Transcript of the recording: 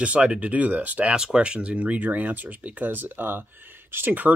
Decided to do this, to ask questions and read your answers, because just encourage.